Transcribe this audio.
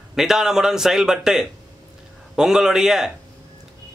நிதானமுடன் செயல்பட்டு உங்களுடைய